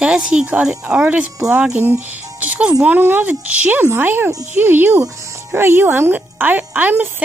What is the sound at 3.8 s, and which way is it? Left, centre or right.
Speech, right.